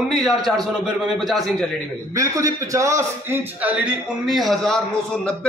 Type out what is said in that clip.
19,490 रुपए में 50 inch LED मिलेगी। बिल्कुल जी, 50 इंच एलईडी 19,990।